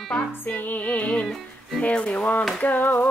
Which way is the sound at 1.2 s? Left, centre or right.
Centre.